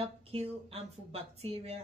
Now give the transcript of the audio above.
Help kill harmful bacteria.